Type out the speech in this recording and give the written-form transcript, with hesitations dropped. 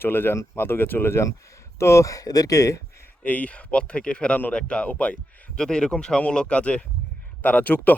চলে যান, মাদকে চলে যান। তো এদেরকে এই পথ থেকে ফেরানোর একটা উপায়, যদি এরকম সেবামূলক কাজে তারা যুক্ত।